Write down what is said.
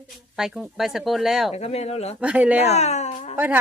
ไปสกลแล้ว ไปกับแม่แล้วเหรอ ไปแล้ว ค่อย